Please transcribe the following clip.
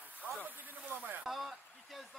Var mı dibini bulamaya? Daha bir kez daha.